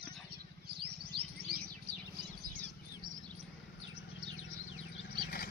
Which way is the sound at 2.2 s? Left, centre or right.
Right.